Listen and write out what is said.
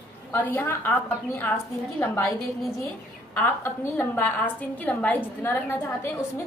और यहाँ आप अपनी आस्तीन की लंबाई देख लीजिए। आप अपनी आस्तीन की लंबाई जितना रखना चाहते हैं उसमें।